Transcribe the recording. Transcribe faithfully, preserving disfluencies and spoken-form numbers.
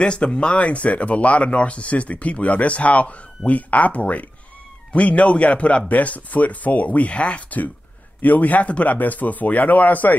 That's the mindset of a lot of narcissistic people, y'all. That's how we operate. We know we gotta put our best foot forward. We have to. You know, we have to put our best foot forward. Y'all know what I say?